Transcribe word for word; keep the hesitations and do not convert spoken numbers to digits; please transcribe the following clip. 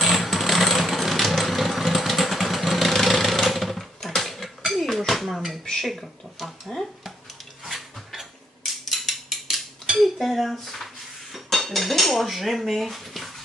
Tak, i już mamy przygotowane. I teraz wyłożymy.